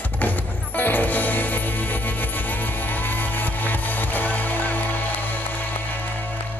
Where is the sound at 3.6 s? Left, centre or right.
Left.